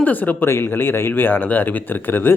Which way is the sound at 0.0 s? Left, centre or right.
Left.